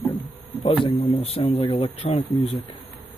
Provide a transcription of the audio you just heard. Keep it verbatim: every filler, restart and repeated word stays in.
Buzzing almost sounds like electronic music.